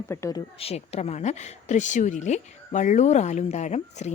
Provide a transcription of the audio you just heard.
ഒരു ക്ഷേത്രമാണ് തൃശ്ശൂരിലെ വള്ളൂർ ആലുംതാഴം ശ്രീ.